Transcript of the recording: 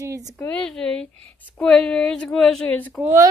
Squishy, squishy, squishy, squishy.